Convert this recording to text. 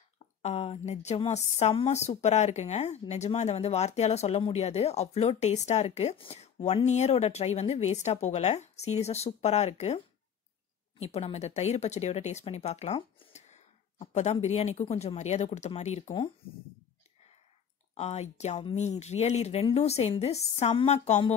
நிஜமாக செம்ம சூப்பராக இருக்குங்க. நிஜமாக இதை வந்து வார்த்தையால் சொல்ல முடியாது, அவ்வளோ டேஸ்ட்டாக இருக்குது. 1 இயரோட ட்ரை வந்து வேஸ்ட்டாக போகலை, சீரியஸாக சூப்பராக இருக்குது. இப்போ நம்ம இதை தயிர் பச்சடியோட டேஸ்ட் பண்ணி பார்க்கலாம். அப்போ தான் பிரியாணிக்கும் கொஞ்சம் மரியாதை கொடுத்த மாதிரி இருக்கும். யம்மி, ரியலி ரெண்டும் சேர்ந்து செம்ம காம்போ.